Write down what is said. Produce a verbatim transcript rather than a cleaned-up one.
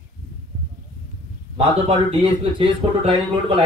మాతో పాటు డిఎస్పీ చేసుకుంటూ ట్రైనింగ్ లో మళ్ళీ.